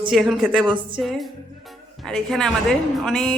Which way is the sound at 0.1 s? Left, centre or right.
Centre.